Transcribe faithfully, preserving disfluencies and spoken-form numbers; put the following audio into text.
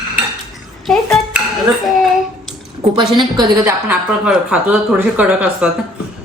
हे करते. खूप असे नाही, कधी कधी आपण आपण खातो तर थोडेसे कडक असतात.